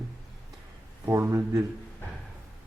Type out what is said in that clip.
Formül 1.